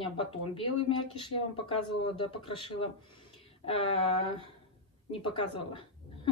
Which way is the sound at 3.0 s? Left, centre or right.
Centre.